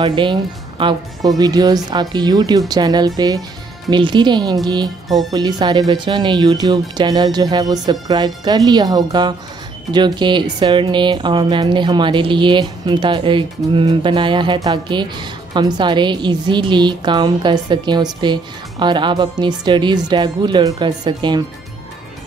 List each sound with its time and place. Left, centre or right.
0.0 s speech: centre
5.0 s speech: centre
5.3 s speech: centre